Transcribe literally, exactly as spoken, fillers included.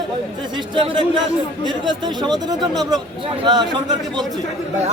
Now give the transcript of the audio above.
সেই সিস্টেমের একটা দীর্ঘস্থায়ী সমাধানের জন্য আমরা আহ, সরকারকে বলছি।